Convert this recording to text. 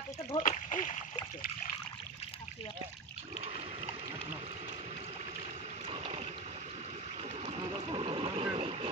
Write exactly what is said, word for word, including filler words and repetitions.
ধর।